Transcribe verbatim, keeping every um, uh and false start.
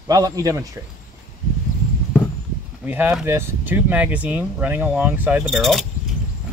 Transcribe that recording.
Well, let me demonstrate. We have this tube magazine running alongside the barrel.